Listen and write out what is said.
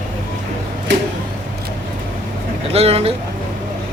ఎట్లా చూడండి.